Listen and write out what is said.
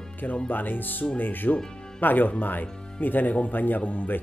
che non va né in su né in giù, ma che ormai mi tiene compagnia come un vecchio.